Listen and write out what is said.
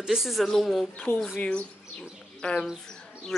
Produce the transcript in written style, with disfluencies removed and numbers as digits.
This is a normal pool view room.